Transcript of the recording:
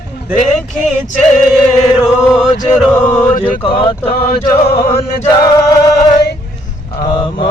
দেখি চেয়ে রোজ রোজ কতজন যায়।